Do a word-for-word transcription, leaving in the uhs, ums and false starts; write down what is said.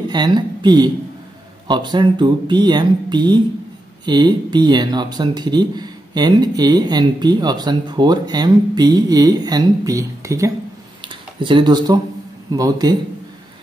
N P, option two P M P A P N, option three N A N P, option four M P A N P. ठीक है, तो चलिए दोस्तों बहुत ही।